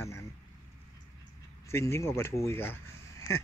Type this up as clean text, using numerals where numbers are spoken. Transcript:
ดนั้น ฟินยิ่งกว่าปลาทูอีกเหรอ